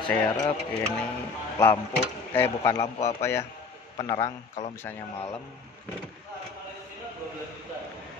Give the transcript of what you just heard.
Serep ini lampu, bukan lampu apa ya, penerang kalau misalnya malam.